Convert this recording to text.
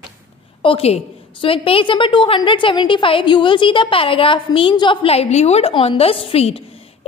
Okay, so in page number 275, you will see the paragraph Means of Livelihood on the Street.